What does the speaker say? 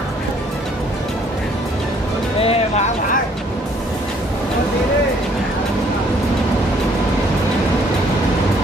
ए भाग भाग।